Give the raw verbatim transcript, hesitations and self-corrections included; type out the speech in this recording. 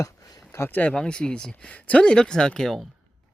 각자의 방식이지. 저는 이렇게 생각해요.